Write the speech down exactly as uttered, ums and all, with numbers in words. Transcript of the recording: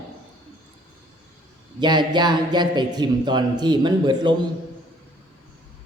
อย่าอย่าอย่าไปทิ่มตอนที่มันเบิดลม